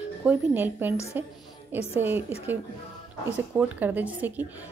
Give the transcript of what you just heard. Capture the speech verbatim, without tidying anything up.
कोई भी nail paint से इसे इसके इसे कोट कर दे, जिससे कि।